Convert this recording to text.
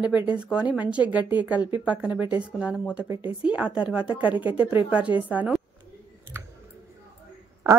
పెట్టేసుకొని మంచిగా గట్టిగా కలిపి పక్కన పెట్టేసుకున్నాను మూత పెట్టేసి. ఆ తర్వాత కర్రీకి అయితే ప్రిపేర్ చేశాను. ఆ